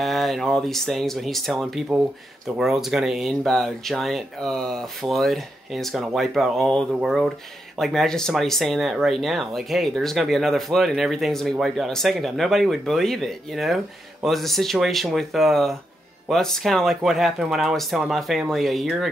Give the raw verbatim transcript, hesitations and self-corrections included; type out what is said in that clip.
And all these things when he's telling people the world's gonna end by a giant uh, flood and it's gonna wipe out all of the world. Like, imagine somebody saying that right now. Like, hey, there's gonna be another flood and everything's gonna be wiped out a second time. Nobody would believe it, you know? Well, it's a situation with, uh, well, it's kinda like what happened when I was telling my family a year